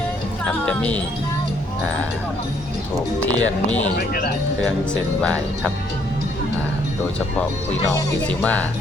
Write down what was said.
ครับจะมี ธูปเทียนมีเครื่องเซ่นไหว้ครับ โดยเฉพาะพี่น้องที่สิมา